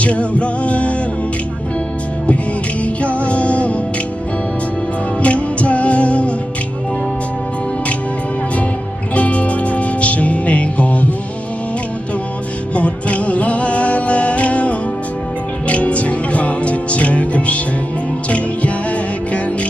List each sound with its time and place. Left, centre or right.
0.0 s music: left
2.8 s music: left
5.2 s music: left
9.1 s music: left
12.7 s music: left